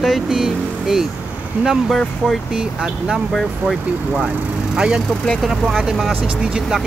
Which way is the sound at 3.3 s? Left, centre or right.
Centre.